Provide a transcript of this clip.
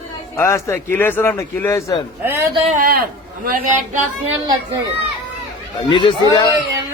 আস্তে, কি লয়েছেন আপনি? কি লয়েছেন? এই দেখেন, আমার ব্যাগটা ছেল লাগছে। নিজে সিরা।